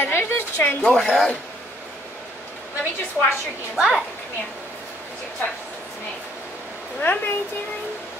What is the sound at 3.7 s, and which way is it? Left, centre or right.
Speech, centre.